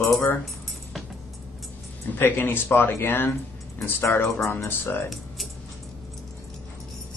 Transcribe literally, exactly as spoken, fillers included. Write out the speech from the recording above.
Over and pick any spot again and start over on this side.